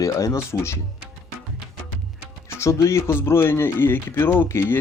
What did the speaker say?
А й на суші. Щодо їх озброєння і екіпіровки є.